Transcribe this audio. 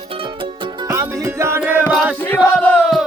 আমি জানে বাসি ভালো।